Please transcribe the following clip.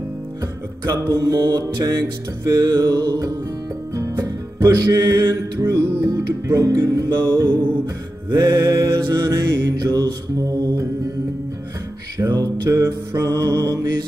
A couple more tanks to fill, pushing through to Broken Bow. There's an angel's home, shelter from these.